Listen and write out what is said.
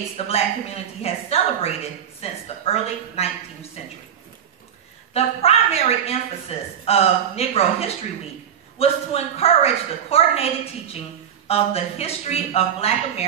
The Black community has celebrated since the early 19th century. The primary emphasis of Negro History Week was to encourage the coordinated teaching of the history of Black America.